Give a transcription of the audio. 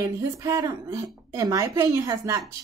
And his pattern, in my opinion, has not